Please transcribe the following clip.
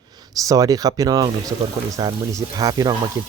สวัสดีครับพี่น้อง หนุ่มสกลคนอีสาน มื้อนี้สิพาพี่น้องมากิน